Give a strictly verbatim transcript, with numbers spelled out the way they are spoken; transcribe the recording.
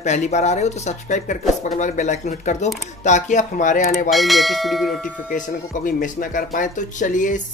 पहली बार आ रहे हो तो सब्सक्राइब करके उस बगल वाले bell icon hit कर दो ताकि आप हमारे आने वाली लेटेस्ट वीडियो की नोटिफिकेशन को कभी मिस ना कर पाएँ। तो चलिए।